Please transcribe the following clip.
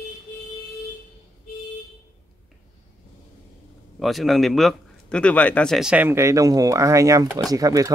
Có chức năng đếm bước. Tương tự vậy, ta sẽ xem cái đồng hồ A25 có gì khác biệt không.